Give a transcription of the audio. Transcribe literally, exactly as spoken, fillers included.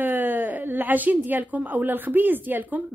العجين ديالكم اولا الخبيز ديالكم.